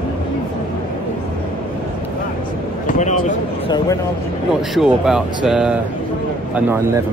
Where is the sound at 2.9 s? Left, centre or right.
Left.